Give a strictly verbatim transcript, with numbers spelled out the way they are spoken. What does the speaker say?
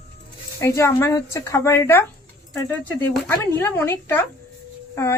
এই যে আমার হচ্ছে খাবার, এটা এটা হচ্ছে দেবুর। আমি নিলাম অনেকটা।